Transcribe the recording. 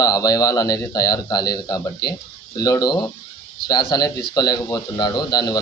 అవయవాలు అనేది తయారు కాలేదు కాబట్టి పిల్లోడు శ్వాస అనేది తీసుకోలేకపోతున్నాడు. దానివల్ల.